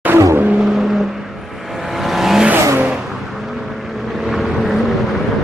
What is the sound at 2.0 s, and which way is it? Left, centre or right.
Vehicle, centre.